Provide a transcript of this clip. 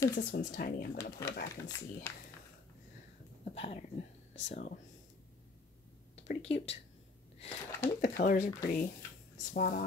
Since this one's tiny, I'm going to pull it back and see the pattern. So it's pretty cute. I think the colors are pretty spot on.